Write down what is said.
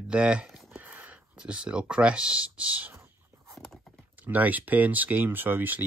There, just little crests. Nice paint scheme. So obviously